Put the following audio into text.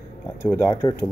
To a doctor to